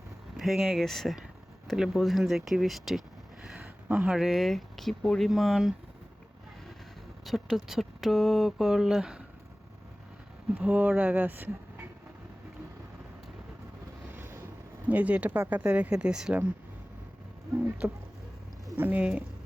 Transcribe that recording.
ভেঙে গেছে। তাহলে বোঝেন যে কি বৃষ্টি। আহারে কি পরিমাণ ছোট্ট ছোট্ট করলা ভরা গাছে। এই যে এটা পাকাতে রেখে দিয়েছিলাম, তো মানে।